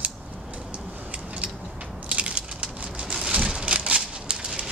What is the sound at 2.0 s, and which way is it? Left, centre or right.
Squish, right.